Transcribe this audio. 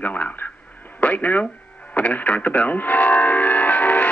Go out. Right now, we're going to start the bells.